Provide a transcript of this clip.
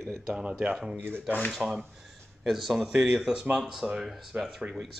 Get that done. I doubt I'm going to get that done in time, as it's on the 30th this month, so it's about 3 weeks.